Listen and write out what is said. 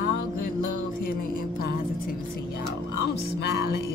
All good love, healing, and positivity, y'all. I'm smiling.